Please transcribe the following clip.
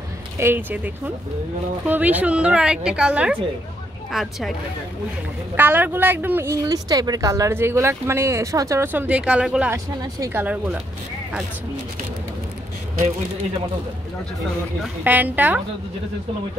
এই যে দেখুন, খুবই সুন্দর আরেকটা কালার। আচ্ছা, কালারগুলো একদম ইংলিশ টাইপের কালার, যেগুলো মানে সচরাচর যে কালারগুলো আসে না সেই কালারগুলো। আচ্ছা, প্যান্টটা।